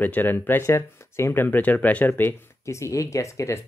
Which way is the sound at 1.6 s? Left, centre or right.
Left.